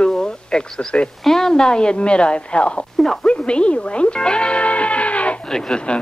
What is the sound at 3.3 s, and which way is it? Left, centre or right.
Music, left.